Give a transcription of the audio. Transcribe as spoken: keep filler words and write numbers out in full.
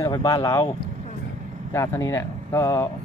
ไปบ้านเรา จากท่านี้เนี่ยก็